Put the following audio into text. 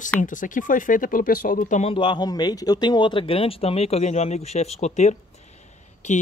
Cinto. Essa aqui foi feita pelo pessoal do Tamanduá Homemade. Eu tenho outra grande também, que eu ganhei de um amigo chefe escoteiro, que